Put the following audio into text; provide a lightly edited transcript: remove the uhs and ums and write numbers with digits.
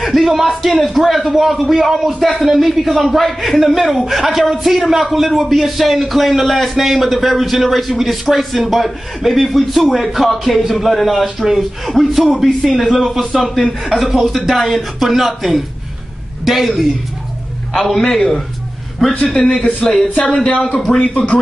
Leaving my skin as gray as the walls that we are almost destined to meet because I'm right in the middle. I guarantee that Malcolm Little would be ashamed to claim the last name of the very generation we disgracing, but maybe if we too had Caucasian blood in our streams, we too would be seen as living for something as opposed to dying for nothing. Daily, our mayor, Richard the Nigger Slayer, tearing down Cabrini for green.